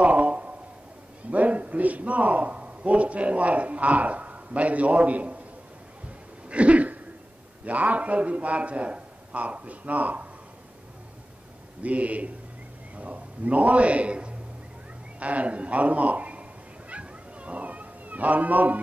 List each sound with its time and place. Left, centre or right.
0.0 s a sound: right
1.3 s a man's voice: right
6.5 s a sound: right
7.6 s a man's voice: right
11.8 s a man's voice: right
16.9 s cat: right